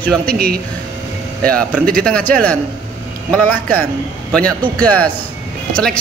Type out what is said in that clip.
Yang tinggi, ya berhenti di tengah jalan, melelahkan, banyak tugas. Seleksi.